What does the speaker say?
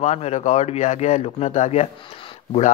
में रुकावट भी आ गया, लुकनत आ गया, बुढ़ा।